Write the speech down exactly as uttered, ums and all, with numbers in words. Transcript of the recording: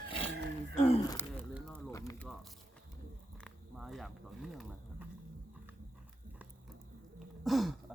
มีการเลยเนาะลมนี่ก็ มาอย่างต่อเนื่องนะครับ